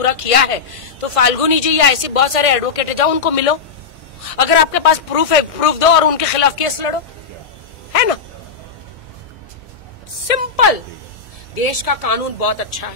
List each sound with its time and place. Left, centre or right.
0.0 s a woman's voice: left
10.2 s a woman's voice: left